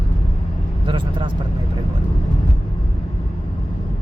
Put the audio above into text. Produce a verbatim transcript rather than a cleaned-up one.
Дорожньо-транспортної пригоди.